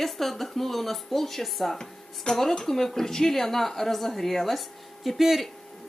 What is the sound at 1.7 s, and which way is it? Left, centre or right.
A woman's voice, centre.